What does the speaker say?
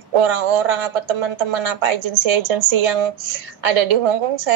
Orang-orang apa teman-teman apa agensi-agensi yang ada di Hong Kong. Saya